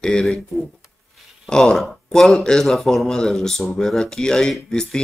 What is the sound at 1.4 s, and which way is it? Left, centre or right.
Speech, centre.